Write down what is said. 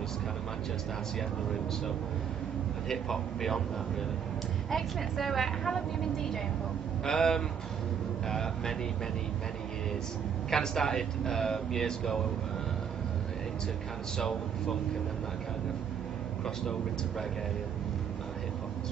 Kind of Manchester Hacienda roots, so, and hip hop beyond that, really. Excellent. So how long have you been DJing for? Many, many, many years. Kind of started years ago into kind of soul and funk, and then that kind of crossed over into reggae and hip hop.